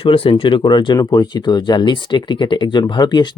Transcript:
বলে সেঞ্চুরি করার জন্য পরিচিত, যা লিস্ট এ ক্রিকেটে একজন ভারতীয়।